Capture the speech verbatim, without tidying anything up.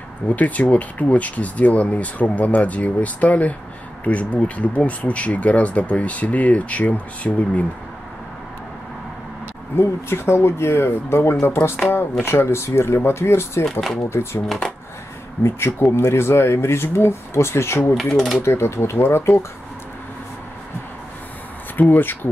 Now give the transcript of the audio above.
Вот эти вот втулочки сделаны из хромванадиевой стали, то есть будут в любом случае гораздо повеселее, чем силумин. Ну, технология довольно проста. Вначале сверлим отверстие, потом вот этим вот метчиком нарезаем резьбу, после чего берем вот этот вот вороток, втулочку.